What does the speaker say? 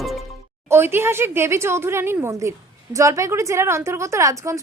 ঐতিহাসিক দেবী চৌধুরানীর মন্দির জলপাইগুড়ি জেলার অন্তর্গত রাজগঞ্জ।